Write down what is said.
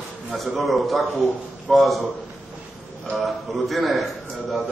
Nas je doveo u takvu fazu rutine da.